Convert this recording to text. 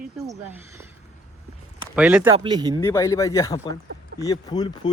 पे उगा है. पहिले तर आपली हिंदी पाहिली पाहिजे आपण. ये फूल फूल.